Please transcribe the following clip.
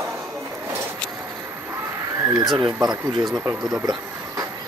Jedzenie w Barakudzie jest naprawdę dobre.